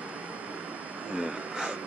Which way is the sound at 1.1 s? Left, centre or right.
Right.